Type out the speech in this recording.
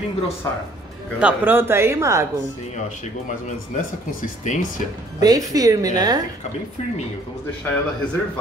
Engrossar. Galera, tá pronto aí, Mago? Sim, ó, chegou mais ou menos nessa consistência. Bem firme, né? Tem que ficar bem firminho. Vamos deixar ela reservada.